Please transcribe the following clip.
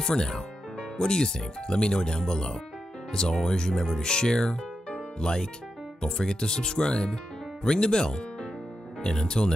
For now, what do you think? Let me know down below. As always, remember to share, like, don't forget to subscribe, ring the bell, and until next